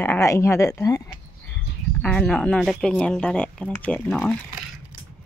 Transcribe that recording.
ᱟᱲᱟᱜ ᱤᱧ ᱦᱚᱫᱮᱫ ᱛᱟᱦᱮᱸᱫ᱾ ᱟᱨ ᱱᱚᱜᱼᱚ ᱱᱚᱰᱮ ᱯᱮ ᱧᱮᱞ ᱫᱟᱲᱮᱭᱟᱜ ᱠᱟᱱᱟ ᱪᱮᱫ ᱱᱚᱜᱼᱚᱭ᱾